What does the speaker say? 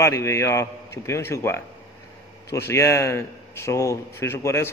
里微啊，就不用去管。做实验时候随时过来。